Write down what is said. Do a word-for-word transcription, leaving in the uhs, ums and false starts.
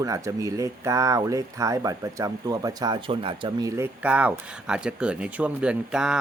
คุณอาจจะมีเลข เก้า เลขท้ายบัตรประจำตัวประชาชนอาจจะมีเลข เก้า อาจจะเกิดในช่วงเดือน